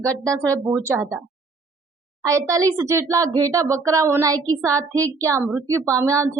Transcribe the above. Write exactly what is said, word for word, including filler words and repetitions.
ઘટના સ્થળે પહોંચ્યા હતા. આ એકતાલીસ જેટલા ઘેટા બકરાઓના એકી સાથે ક્યાં મૃત્યુ પામ્યા છે.